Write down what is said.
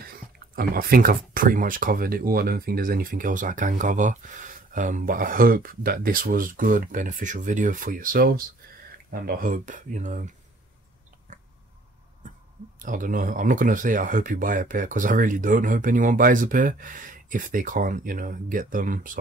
I think I've pretty much covered it all. I don't think there's anything else I can cover. But I hope that this was good, beneficial video for yourselves. And I hope, you know, I don't know. I'm not going to say I hope you buy a pair, because I really don't hope anyone buys a pair if they can't, you know, get them. So.